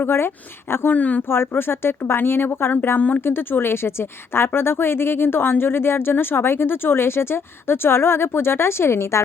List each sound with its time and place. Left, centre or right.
0.0 s speech: left
0.9 s speech: left
1.3 s speech: left